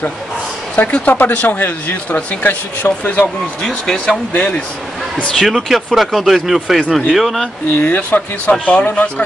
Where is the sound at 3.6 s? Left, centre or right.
Centre.